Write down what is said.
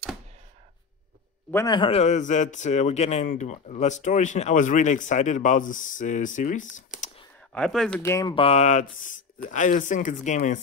When I heard that we're getting Lost Origin, I was really excited about this series. I played the game, but I think its game is